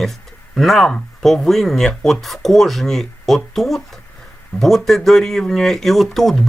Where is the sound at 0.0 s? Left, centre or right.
Centre.